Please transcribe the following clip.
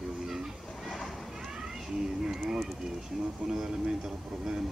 Bien. Sí, es mejor porque si no me pone a darle mente a los problemas.